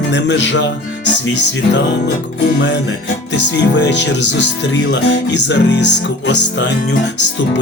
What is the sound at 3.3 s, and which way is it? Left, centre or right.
Speech, left.